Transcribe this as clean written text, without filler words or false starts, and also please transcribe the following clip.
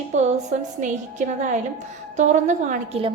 ഈ പേഴ്സൺ സ്നേഹിക്കുന്നതായാലും തുറന്ന് കാണിക്കില്ല.